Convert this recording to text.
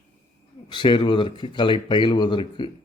சேருவதற்கு, கலை பயிலுவதற்கு.